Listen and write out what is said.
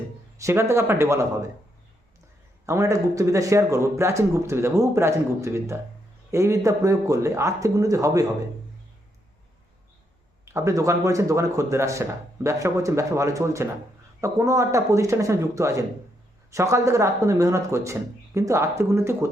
সেখান থেকে আপনার ডেভেলপ হবে। এমন একটা গুপ্তবিদ্যা শেয়ার করবো, প্রাচীন গুপ্তবিদ্যা, বহু প্রাচীন গুপ্তবিদ্যা। এই বিদ্যা প্রয়োগ করলে আর্থিক উন্নতি হবে হবে। আপনি দোকান করেছেন, দোকানে খদ্দের আসছে না, ব্যবসা করছেন, ব্যবসা ভালো চলছে না, বা কোনো একটা প্রতিষ্ঠানের সঙ্গে যুক্ত আছেন, সকাল থেকে রাত পর্যন্ত মেহনত করছেন, কিন্তু আর্থিক উন্নতি।